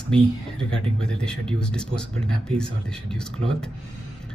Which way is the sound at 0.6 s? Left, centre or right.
Centre.